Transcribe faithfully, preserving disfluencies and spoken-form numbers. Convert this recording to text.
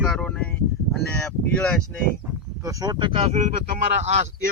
નહીં અને પીળાશ નહીં. તો સો ટકા સુરેશભાઈ, તમારા આ.